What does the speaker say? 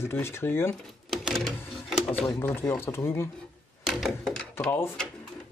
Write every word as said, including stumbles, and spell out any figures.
Durchkriegen. Also ich muss natürlich auch da drüben drauf.